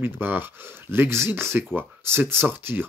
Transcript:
Midbar. L'exil, c'est quoi? C'est de sortir.